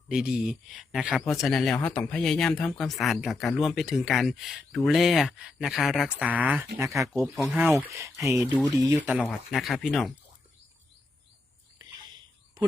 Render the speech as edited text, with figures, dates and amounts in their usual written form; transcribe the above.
ได้ดีนะคะ เพราะฉะนั้นแล้วเราต้องพยายามทำความสะอาด แล้วก็รวมไปถึงการดูแลนะคะ รักษานะคะ กบของเฮาให้ดูดีอยู่ตลอดนะคะ พี่น้อง